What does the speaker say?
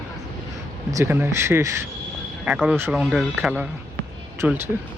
যেখানে শেষ একাদশ রাউন্ডের খেলা চলছে।